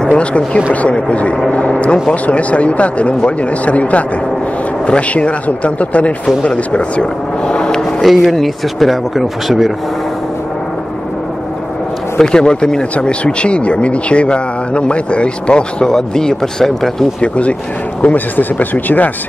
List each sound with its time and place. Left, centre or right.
0.1 s speech: left
8.0 s speech: centre
12.2 s speech: centre
15.9 s speech: centre
17.2 s speech: left
18.0 s speech: left